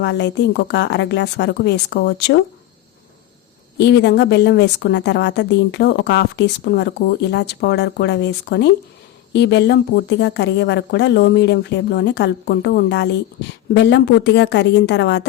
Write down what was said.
వాళ్ళైతే ఇంకొక అర గ్లాస్ వరకు వేసుకోవచ్చు. ఈ విధంగా బెల్లం వేసుకున్న తర్వాత దీంట్లో ఒక half tea spoon వరకు ఇలాచి పౌడర్ కూడా వేసుకొని ఈ బెల్లం పూర్తిగా కరిగే వరకు కూడా లో మీడియం ఫ్లేమ్లోనే కలుపుకుంటూ ఉండాలి. బెల్లం పూర్తిగా కరిగిన తర్వాత